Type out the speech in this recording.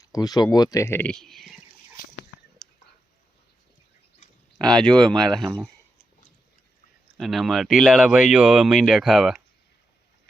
ઘૂસો ગોતે હે ઈ. આ જોવે મારા સામું. અને અમારા ટીલાળા ભાઈ જો હવે મીંડ્યા ખાવા.